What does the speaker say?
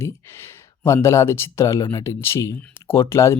వందలాది చిత్రాల్లో నటించి కోట్లాది.